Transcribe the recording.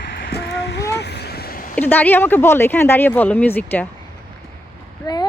এটা দাঁড়িয়ে আমাকে বলো, এখানে দাঁড়িয়ে বলো মিউজিকটা।